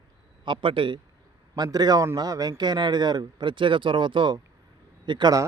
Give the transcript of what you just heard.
అప్పటి మంత్రిగా ఉన్న వెంకయ్యనాయుడు గారు ప్రత్యేక చొరవతో ఇక్కడ.